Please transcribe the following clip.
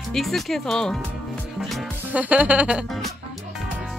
익숙해서.